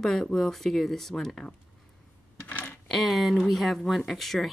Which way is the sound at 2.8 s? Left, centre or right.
Centre.